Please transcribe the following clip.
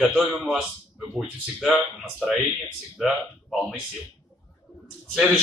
Готовим вас, вы будете всегда в настроении, всегда полны сил. Следующий.